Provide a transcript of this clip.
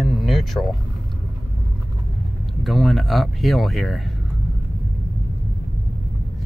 Neutral. Going uphill here.